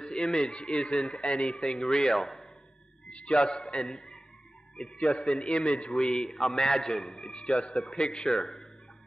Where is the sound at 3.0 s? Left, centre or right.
Left.